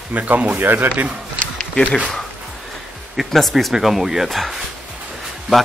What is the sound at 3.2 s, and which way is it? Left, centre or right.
A man's voice, centre.